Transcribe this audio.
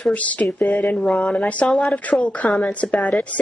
were stupid and wrong, and I saw a lot of troll comments about it,